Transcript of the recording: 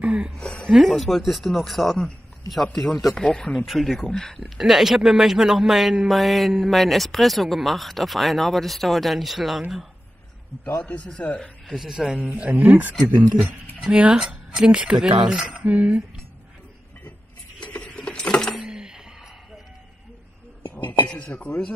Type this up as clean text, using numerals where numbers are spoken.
Was wolltest du noch sagen? Ich habe dich unterbrochen, Entschuldigung. Na, ich habe mir manchmal noch mein Espresso gemacht auf einer, aber das dauert ja nicht so lange. Und da, das ist ein Linksgewinde. Ja, Linksgewinde. Hm. Oh, das ist ja größer.